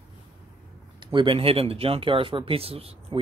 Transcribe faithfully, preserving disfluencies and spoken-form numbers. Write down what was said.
We've been hitting the junkyards for pieces we